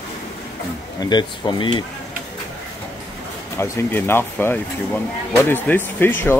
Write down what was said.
And that's for me, I think enough, if you want. What is this? Fish or?